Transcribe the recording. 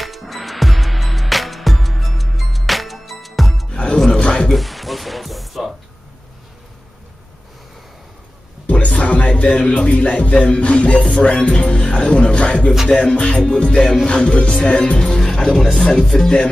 I don't wanna write with. One sec, sorry. Wanna sound like them, be like them, be their friend. I don't wanna write with them, hype with them, and pretend. I don't wanna sell for them.